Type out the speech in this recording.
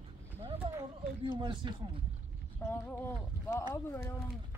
من با او بیومرسی خمون. با آب منم.